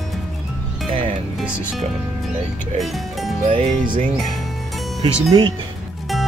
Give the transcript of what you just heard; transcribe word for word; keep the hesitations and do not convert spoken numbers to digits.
And this is gonna make an amazing piece of meat.